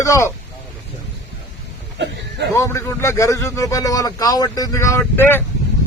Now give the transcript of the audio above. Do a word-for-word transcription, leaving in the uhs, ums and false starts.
ఏదో దోమిడిగుంట్ల గరిజుంద్రపల్లి వాళ్ళకి కాబట్టింది కాబట్టి.